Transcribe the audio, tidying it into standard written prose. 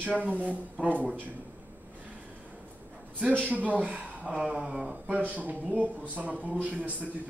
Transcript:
Нікчемному правочині. Це щодо першого блоку, саме порушення статті.